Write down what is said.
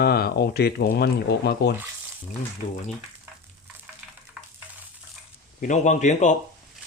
เอาเทรดของมันนี่ออกมาก่อน ดูอันนี้ พี่น้องฟังเสียงกรอบ